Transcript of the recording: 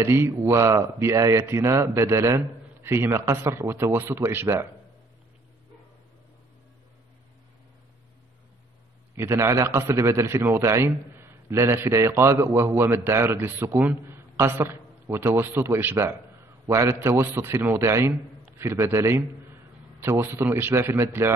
وبآياتنا بدلان فيهما قصر وتوسط وإشباع. إذن على قصر البدل في الموضعين لنا في العقاب وهو مد عارض للسكون، قصر وتوسط وإشباع. وعلى التوسط في الموضعين في البدلين توسط وإشباع في المد.